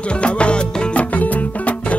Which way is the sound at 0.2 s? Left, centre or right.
Left.